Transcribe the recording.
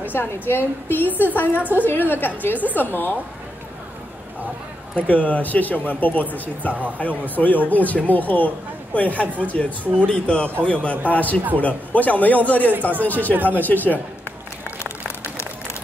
一下，你今天第一次参加出席日的感觉是什么？好，谢谢我们波波执行长哈，还有我们所有幕前幕后为汉服节出力的朋友们，大家辛苦了。我想我们用热烈的掌声谢谢他们，谢谢。